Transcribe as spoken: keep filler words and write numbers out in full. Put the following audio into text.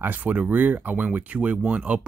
As for the rear, I went with Q A one upper.